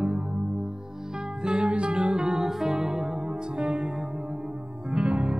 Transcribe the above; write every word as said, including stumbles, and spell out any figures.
There is no fault in.